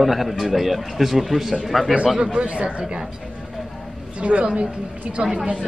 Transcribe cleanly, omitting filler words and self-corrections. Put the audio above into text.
Don't know how to do that yet. This is what Bruce said. This is Might be a button. what Bruce said to get. He told me to get.